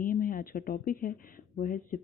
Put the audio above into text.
है, आज का टॉपिक है, वो है।